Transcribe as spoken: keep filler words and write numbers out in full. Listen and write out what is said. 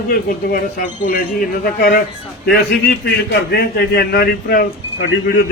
گردوارہ صاحب کول ہے جی ایہناں دا گھر، تے اسیں وی اپیل کردے ہاں چاہیدی این آر I بھرا ساڈی ویڈیو۔